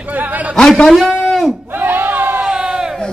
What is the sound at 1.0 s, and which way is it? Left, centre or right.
Speech, centre.